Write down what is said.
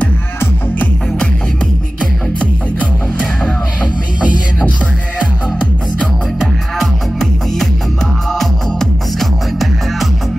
Anywhere you meet me, guaranteed to go down. Meet me in the trail, it's going down. Meet me in the mall, it's going down.